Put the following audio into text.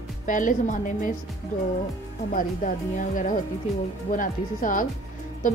पहले ज़माने में जो हमारी दादियाँ वगैरह होती थी वो बनाती थी साग। तो।